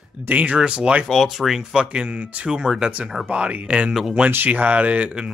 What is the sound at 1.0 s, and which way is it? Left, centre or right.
Speech, centre.